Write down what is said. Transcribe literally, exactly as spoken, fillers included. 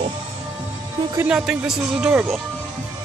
Who could not think this is adorable?